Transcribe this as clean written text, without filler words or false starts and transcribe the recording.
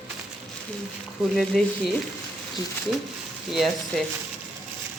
খুলে দেখি কি কি কি আছে।